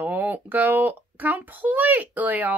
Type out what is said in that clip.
Don't go completely all